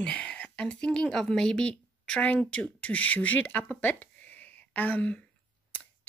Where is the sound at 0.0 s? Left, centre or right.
Centre.